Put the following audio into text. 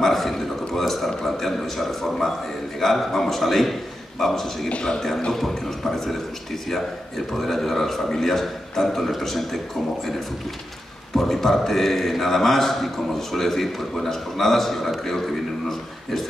Margen de lo que pueda estar planteando esa reforma legal, vamos a ley, vamos a seguir planteando porque nos parece de justicia el poder ayudar a las familias tanto en el presente como en el futuro. Por mi parte, nada más, y como se suele decir, pues buenas jornadas, y ahora creo que vienen unos